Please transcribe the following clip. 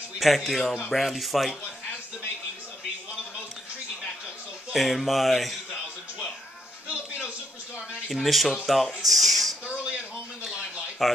Pacquiao Bradley fight. And my initial thoughts are